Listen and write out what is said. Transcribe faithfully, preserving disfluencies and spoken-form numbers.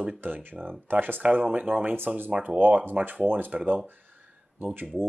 Exorbitante, né? Taxas caras normalmente são de smartwatch, smartphones, perdão, notebooks.